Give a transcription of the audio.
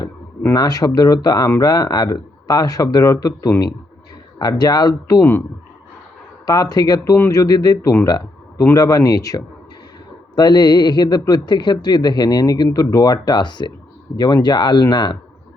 না শব্দের অর্থ আমরা, আর তা শব্দের অর্থ তুমি। আর জাল তুম, তা থেকে তুম যদি দেয় তোমরা, তোমরা বানিয়েছ। তাইলে এক্ষেত্রে প্রত্যেক ক্ষেত্রেই দেখেন এখানে কিন্তু ডোয়ারটা আছে, যেমন যা আল না।